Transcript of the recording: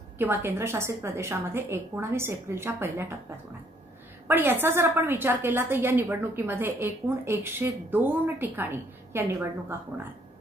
किंवा केंद्रशासित प्रदेशामध्ये 19 एप्रिलच्या पहिल्या टप्प्यात होणार. पण याचा जर आपण विचार केला तर या निवडणुकीमध्ये एकूण 102 ठिकाणी या निवडणुका होणार.